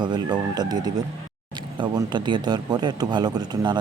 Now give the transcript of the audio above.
লবণটা দিয়ে দিবেন। লবণটা দিয়ে দেওয়ার পরে একটু ভালো করে একটু নাড়া।